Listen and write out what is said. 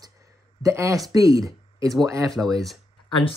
The airspeed is what airflow is. And